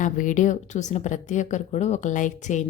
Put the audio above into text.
నా వీడియో చూసిన ప్రతి ఒక్కరు కూడా ఒక లైక్ చేయండి.